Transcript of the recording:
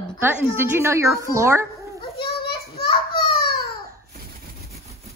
Buttons, did you know you're a floor?